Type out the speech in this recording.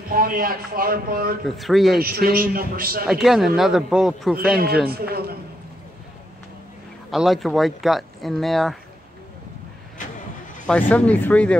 Pontiac Firebird. The 318, again, another bulletproof engine. I like the white gut in there. By 73, there